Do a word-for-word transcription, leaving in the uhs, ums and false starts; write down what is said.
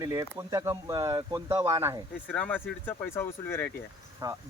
आहे. कोणत्या कंप अं, कोणता वाण आहे? हे श्रीरामा सीडचं पैसा वसूल व्हेरायटी आहे. हा.